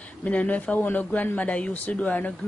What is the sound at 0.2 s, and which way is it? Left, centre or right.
Speech, left.